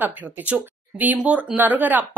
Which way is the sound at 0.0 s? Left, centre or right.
Right.